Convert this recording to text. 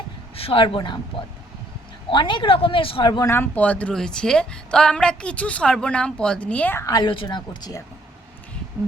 সর্বনাম পদ। অনেক রকমের সর্বনাম পদ রয়েছে, তো আমরা কিছু সর্বনাম পদ নিয়ে আলোচনা করছি এখন।